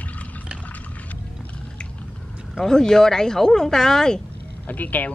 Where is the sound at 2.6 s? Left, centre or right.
Centre.